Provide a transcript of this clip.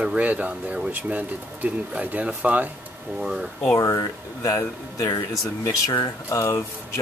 Red on there, which meant it didn't identify, or that there is a mixture of